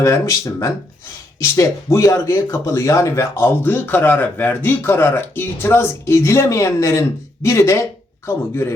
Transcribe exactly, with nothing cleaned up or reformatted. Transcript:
Vermiştim ben. İşte bu yargıya kapalı yani ve aldığı karara, verdiği karara itiraz edilemeyenlerin biri de kamu görevi.